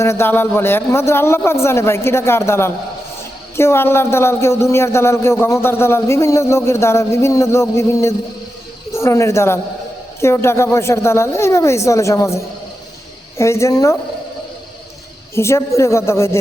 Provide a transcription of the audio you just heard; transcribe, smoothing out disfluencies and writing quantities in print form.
দালাল বলে। একমাত্র আল্লাহ পাক জানে ভাই কিটা কার দালাল। কেউ আল্লাহর দালাল, কেউ দুনিয়ার দালাল, কেউ ক্ষমতার দালাল, বিভিন্ন লোকের দালাল, বিভিন্ন লোক বিভিন্ন ধরনের দালাল, কেউ টাকা পয়সার দালাল, এইভাবেই চলে সমাজে। এই জন্য হিসাব করে কথা কইতে।